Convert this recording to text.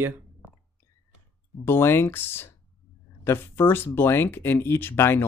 Blanks, the first blank in each binomial.